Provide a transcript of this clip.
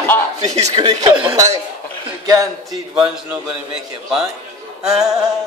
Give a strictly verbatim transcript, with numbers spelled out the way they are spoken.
He's going to come back. Guaranteed one's not going to make it back.